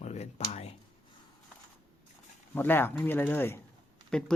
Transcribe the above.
บริเวณปลาย หมดแล้วไม่มีอะไรเลย เป็น